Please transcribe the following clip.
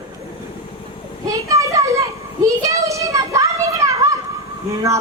हे काय चाललंय? ही काय उशी नका तिकडे आहात.